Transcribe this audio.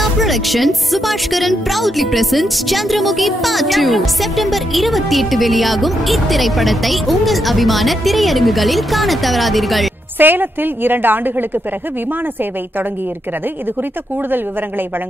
Production Subaskaran proudly presents Chandramukhi Part 2. September 28 வெளியாகும் இத்திரைப்படத்தை உங்கள் அபிமான திரையரங்குகளில் காண தவறாதீர்கள். சேலத்தில் 2 ஆண்டுகளுக்கு பிறகு விமான சேவை தொடங்கியிருக்கிறது. இது குறித்த கூடுதல் விவரங்களை வழங்க.